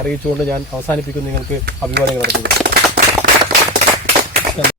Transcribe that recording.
അറിയിച്ചുകൊണ്ട് ഞാൻ അവസാനിപ്പിക്കുന്നു. നിങ്ങൾക്ക് അഭിവാദ്യങ്ങൾ നടത്തുന്നു.